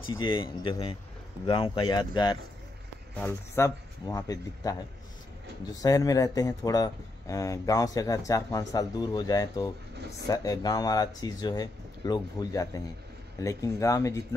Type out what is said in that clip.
चीज़ें जो है गांव का यादगार पल सब वहाँ पे दिखता है। जो शहर में रहते हैं थोड़ा गांव से अगर 4-5 साल दूर हो जाए तो गांव वाला चीज़ जो है लोग भूल जाते हैं, लेकिन गांव में जितना।